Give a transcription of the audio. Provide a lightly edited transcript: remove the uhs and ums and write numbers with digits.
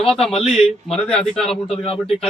తర్వాత మళ్ళీ మనదే అధికారం ఉంటది కాబట్టి.